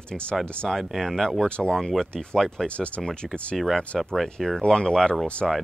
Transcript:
Side to side, and that works along with the flight plate system, which you could see wraps up right here along the lateral side.